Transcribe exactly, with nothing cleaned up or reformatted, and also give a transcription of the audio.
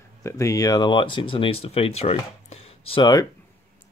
that the, uh, the light sensor needs to feed through. So